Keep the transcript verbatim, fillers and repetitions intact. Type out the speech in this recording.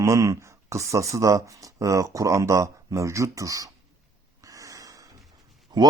Kıssası da e, Kur'an'da mevcuttur.